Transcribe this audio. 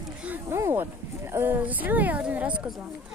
Ну от, зустріла я один раз козла.